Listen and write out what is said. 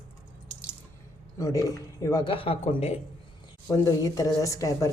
ನೋಡಿ, ಇವಾಗ ಹಾಕ್ಕೊಂಡೆ. ಒಂದು ಈ ಥರದ ಸ್ಕ್ರ್ಯಾಬರ್.